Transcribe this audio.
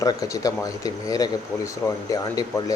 ಖಚಿತ ಮಾಹಿತಿ ಮೇರೆಗೆ ಪೊಲೀಸರು ಆಂಡಿಪಾಳ್ಯ.